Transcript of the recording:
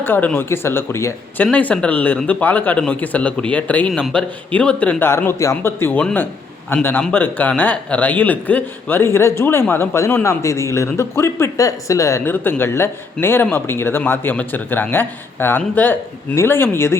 பாலக்காடு நோக்கி செல்லக்கூடிய, சென்னை சென்ட்ரலிருந்து பாலக்காடு நோக்கி செல்லக்கூடிய ட்ரெயின் நம்பர் 22651 அந்த நம்பருக்கான ரயிலுக்கு வருகிற ஜூலை மாதம் 11ஆம் தேதியிலிருந்து குறிப்பிட்ட சில நிறுத்தங்களில் நேரம் அப்படிங்கிறத மாற்றி அமைச்சிருக்கிறாங்க. அந்த நிலையம் எது?